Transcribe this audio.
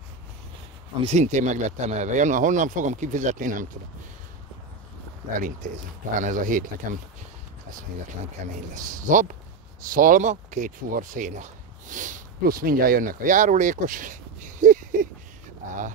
Ami szintén meg lett emelve. Január, honnan fogom kifizetni, nem tudom. Elintézem. Pláne ez a hét nekem eszméletlen kemény lesz. Zab, szalma, két fuvar széna. Plusz mindjárt jönnek a járulékos.